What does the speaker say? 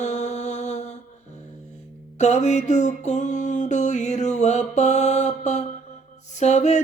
ಕವಿದುಕೊಂಡು ಇರುವ ಪಾಪ. ಸವೆ.